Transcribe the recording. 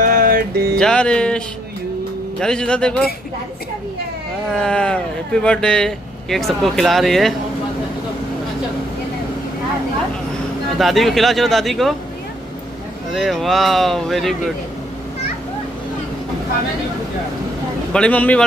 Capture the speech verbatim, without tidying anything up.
जारिश, जारिश इधर देखो। Happy birthday. Cake सबको खिला रही है। दादी को खिला, चलो दादी को। अरे वाह, वेरी गुड। बड़ी मम्मी।